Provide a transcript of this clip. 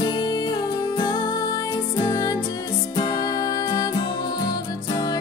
We arise and dispel all the darkness.